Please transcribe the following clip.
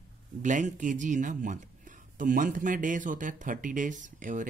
Blank kg in a month. तो month में days होते हैं 30 डेज।